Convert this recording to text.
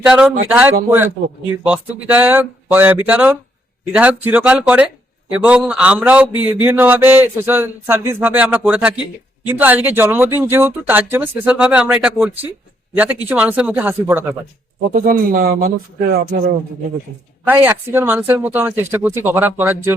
বিতরণ বিধায়ক বস্ত্র বিতরণ বিধায়ক চিরকাল করে এবং আমরাও বিভিন্নভাবে সোশ্যাল সার্ভিস ভাবে আমরা করে থাকি, কিন্তু আজকে জন্মদিন যেহেতু তার জন্য স্পেশাল ভাবে আমরা এটা করছি, যাতে কিছু মানুষের মুখে হাসি ফোটাতে পারি। কতজন মানুষকে আপনারা ভেবেছেন? প্রায় 100 জন মানুষের মতো আমরা চেষ্টা করছি কভার আপ করার জন্য।